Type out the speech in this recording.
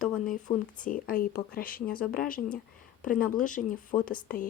Функції AI покращення зображення, при наближенні фото стає.